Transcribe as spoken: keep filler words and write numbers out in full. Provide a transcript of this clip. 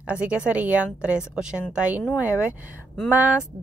Así que serían tres ochenta y nueve más.